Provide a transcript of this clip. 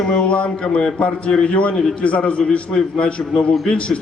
Уламками Партії регіонів, які зараз увійшли в начеб нову більшість.